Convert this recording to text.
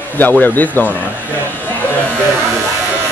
You got whatever this going on.